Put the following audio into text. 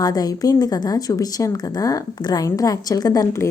అది అయిపోయింది కదా, చూపించాను కదా గ్రైండర్. యాక్చువల్గా దాని ప్లేస్.